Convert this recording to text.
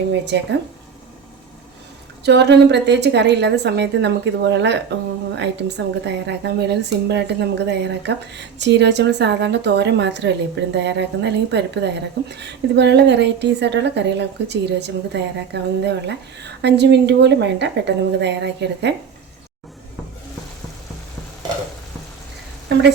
വെച്ചേക്കാം. ചോറിനൊന്നും പ്രത്യേകിച്ച് കറിയില്ലാത്ത സമയത്ത് നമുക്കിതുപോലുള്ള ഐറ്റംസ് നമുക്ക് തയ്യാറാക്കാം. വളരെ സിമ്പിളായിട്ട് നമുക്ക് തയ്യാറാക്കാം. ചീര വെച്ച് നമ്മൾ സാധാരണ തോരൻ മാത്രമല്ലേ എപ്പോഴും തയ്യാറാക്കുന്നത്, അല്ലെങ്കിൽ പരിപ്പ് തയ്യാറാക്കും. ഇതുപോലുള്ള വെറൈറ്റീസ് ആയിട്ടുള്ള കറികളൊക്കെ ചീര വെച്ച് നമുക്ക് തയ്യാറാക്കാവുന്നതേ ഉള്ള. 5 മിനിറ്റ് പോലും വേണ്ട, പെട്ടെന്ന് നമുക്ക് തയ്യാറാക്കിയെടുക്കാൻ. നമ്മുടെ